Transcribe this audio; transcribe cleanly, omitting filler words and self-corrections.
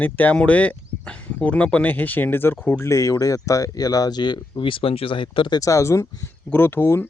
आणि त्यामुळे पूर्णपणे हे शेंडे जर खोडले एवढे आता याला जे 20-25 आहेत, तर त्याचा अजून ग्रोथ होऊन.